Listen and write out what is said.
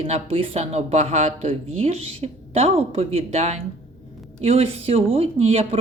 Написано багато віршів та оповідань. І ось сьогодні я